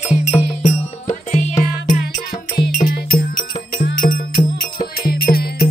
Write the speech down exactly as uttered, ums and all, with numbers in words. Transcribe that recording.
मिलो दैया भला मिल जाना मोए।